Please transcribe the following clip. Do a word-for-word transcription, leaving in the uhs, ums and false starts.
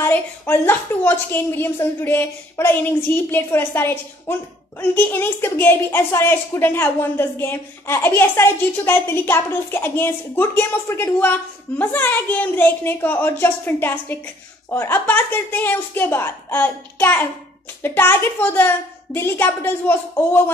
और love to watch Kane Williamson today. What innings he played for S R H. उन उनकी innings के बगैर भी S R H couldn't have won this game. अभी S R H जीत चुका है दिल्ली कैपिटल्स के against. Good game of cricket हुआ, मजा आया गेम देखने का और जस्ट फैंटास्टिक। और अब बात करते हैं उसके बाद, the target for the Delhi Capitals was over.